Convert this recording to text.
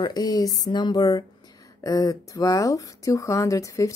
Is number 12, 250.